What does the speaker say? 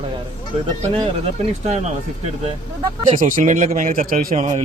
ഋതപ്പന് ഇഷ്ടമാണോ സ്വിഫ്റ്റ് എടുത്തത്? പക്ഷേ സോഷ്യൽ മീഡിയയിലൊക്കെ ഭയങ്കര ചർച്ചാ വിഷയമാണോ?